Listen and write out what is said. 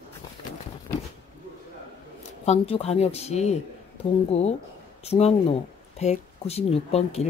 광주광역시 동구 중앙로 196번 길.